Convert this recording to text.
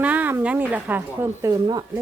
น้ำหยังนี่แหละค่ะ เพิ่มเติมเนาะ.